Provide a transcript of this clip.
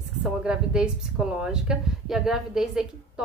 Que são a gravidez psicológica e a gravidez ectópica.